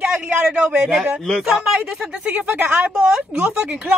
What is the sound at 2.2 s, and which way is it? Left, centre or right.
Speech, right.